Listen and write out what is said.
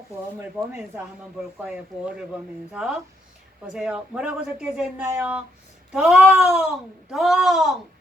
보험을 보면서 한번 볼 거예요. 보호를 보면서 보세요. 뭐라고 적혀져 있나요? 동, 동.